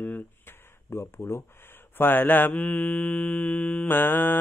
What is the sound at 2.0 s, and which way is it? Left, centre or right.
Mantra, left.